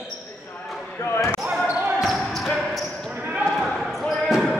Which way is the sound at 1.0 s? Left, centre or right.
Left.